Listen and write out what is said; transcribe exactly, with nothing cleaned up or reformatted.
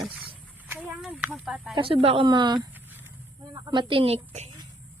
Kaya nga magpatay. Kaso baka ma matinik.